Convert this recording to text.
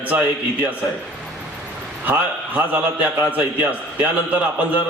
एक इतिहास आहे. हा झाला त्या काळाचा इतिहास. त्यानंतर आपण जर